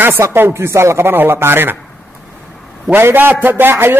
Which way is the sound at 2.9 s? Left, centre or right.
Right.